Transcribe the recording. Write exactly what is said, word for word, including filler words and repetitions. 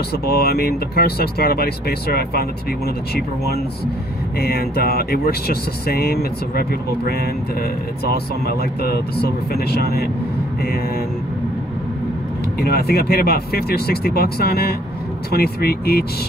I mean, the Karcepts throttle body spacer, I found it to be one of the cheaper ones, and uh, it works just the same. It's a reputable brand. Uh, it's awesome. I like the, the silver finish on it, and you know, I think I paid about fifty or sixty bucks on it, twenty-three each.